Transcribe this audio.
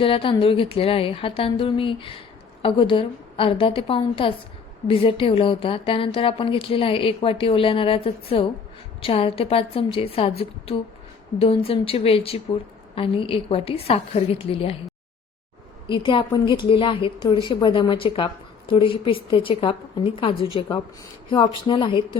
तांदूळ घेतलेला आहे. हा तांदूळ मी अगोदर अर्धा ते पाऊण तास भिजत ठेवला होता. त्यानंतर आपण घेतलेला आहे 1 वाटी ओल्या नारळाचं चव, 4 ते 5 चमचे साजूक तूप, 2 चमचे वेलची पूड आणि 1 वाटी साखर घेतलेली आहे. इथे आपण घेतलेले आहेत थोडेसे बदामाचे काप, थोडेसे पिस्त्याचे काप आणि काजूचे काप. हे ऑप्शनल आहेत.